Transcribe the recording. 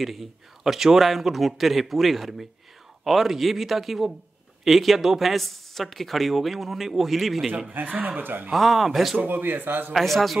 रही और चोर आए, उनको ढूंढते रहे पूरे घर में। और ये भी था कि वो एक या दो भैंस सट के खड़ी हो गई, उन्होंने वो हिली भी नहीं। भैंसों ने बचा लिया। हाँ, भैंसों को भी एहसास हो।